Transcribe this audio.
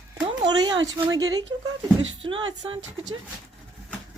Tamam, orayı açmana gerek yok artık. Üstünü açsan çıkacak.